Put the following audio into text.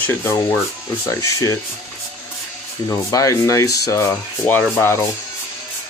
Shit don't work. Looks like shit. You know, buy a nice water bottle.